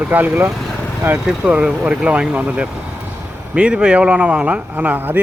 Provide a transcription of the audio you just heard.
1/4 kilo chips ஒரு kilo வாங்கின்னு வந்துகிட்டே இருப்போம். மீதி போய் எவ்வளோ வேணால் வாங்கலாம். ஆனால் அதே.